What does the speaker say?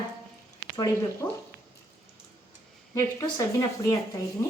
ತೊಳಿಬೇಕು. ನೆಕ್ಸ್ಟು ಸಬ್ಬಿನ ಪುಡಿ ಹಾಕ್ತಾಯಿದ್ದೀನಿ.